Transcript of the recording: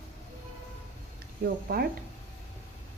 Yoke part.